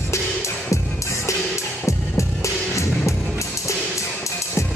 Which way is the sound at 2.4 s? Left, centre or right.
Left.